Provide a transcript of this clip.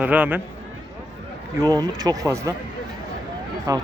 Rağmen yoğunluk çok fazla.